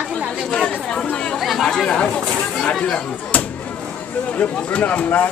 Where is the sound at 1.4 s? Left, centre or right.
Centre.